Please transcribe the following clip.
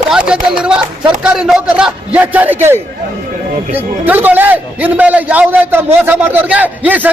ರಾಜ್ಯದಲ್ಲಿರುವ ಸರ್ಕಾರಿ ನೌಕರರ ಎಚ್ಚರಿಕೆ ತಿಳ್ಕೊಳ್ಳಿ. ಇನ್ಮೇಲೆ ಯಾವುದೇ ತರ ಮೋಸ ಮಾಡಿದವ್ರಿಗೆ ಈ.